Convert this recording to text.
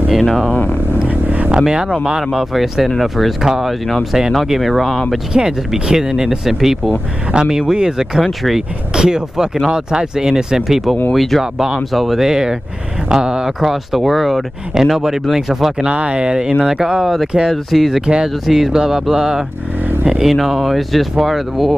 You know, I mean, I don't mind a motherfucker standing up for his cause, you know what I'm saying? Don't get me wrong, but you can't just be killing innocent people. I mean, we as a country kill fucking all types of innocent people when we drop bombs over there across the world, and nobody blinks a fucking eye at it. You know, like, oh, the casualties, the casualties, blah, blah, blah. You know, it's just part of the war.